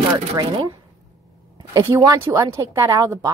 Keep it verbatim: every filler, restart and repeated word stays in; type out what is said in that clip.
Start draining. If you want to untake that out of the box,